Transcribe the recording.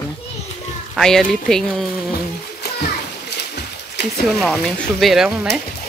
Aí ali tem um... Esqueci o nome, um chuveirão, né?